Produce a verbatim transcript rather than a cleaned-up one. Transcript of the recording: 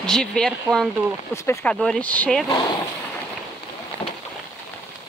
De ver quando os pescadores chegam.